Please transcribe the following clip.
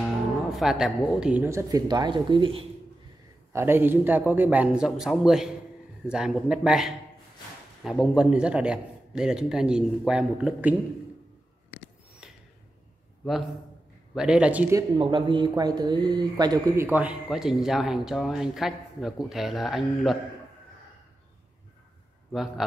Nó pha tạp gỗ thì nó rất phiền toái cho quý vị. Ở đây thì chúng ta có cái bàn rộng 60, dài 1m3, bông vân thì rất là đẹp. Đây là chúng ta nhìn qua một lớp kính. Vâng, vậy đây là chi tiết Mộc Đăng Huy quay cho quý vị coi quá trình giao hàng cho anh khách và cụ thể là anh Luật. Vâng, ở